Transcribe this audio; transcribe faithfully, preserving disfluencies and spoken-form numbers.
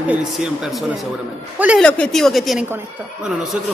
mil cien personas seguramente. ¿Cuál es el objetivo que tienen con esto? Bueno, nosotros